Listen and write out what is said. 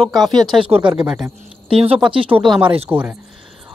काफ़ी अच्छा स्कोर करके बैठे हैं, 325 टोटल हमारा स्कोर है।